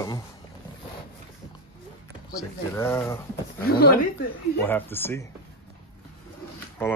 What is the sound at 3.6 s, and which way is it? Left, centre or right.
Speech, left.